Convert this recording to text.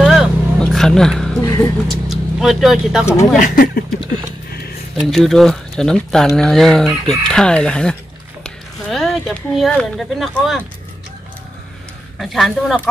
Mà khăn à. Ôi trời, chị tao không à. Lần chưa rồi cho nắm tàn là biệt thai là hay nè. Chả không nhớ lần ra bên nó có à. Chán tôi nó.